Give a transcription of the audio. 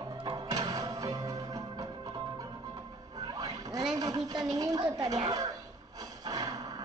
No necesito ningún tutorial.